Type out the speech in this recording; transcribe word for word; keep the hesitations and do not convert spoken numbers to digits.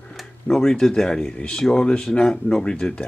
Nobody did that either. You see all this and that? Nobody did that.